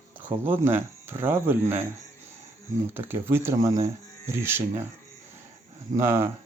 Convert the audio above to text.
Холодне, правильне, ну, таке витримане рішення. На